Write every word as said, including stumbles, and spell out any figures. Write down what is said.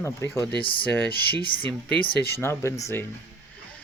Приїхала десь шість-сім тисяч на бензині.